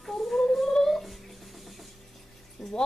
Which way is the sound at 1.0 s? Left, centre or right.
Centre.